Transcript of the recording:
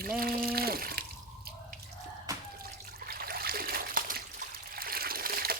แล้ว